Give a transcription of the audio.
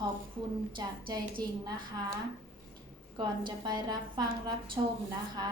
ขอบคุณจากใจจริงนะคะ ก่อนจะไปรับฟังรับชมนะคะ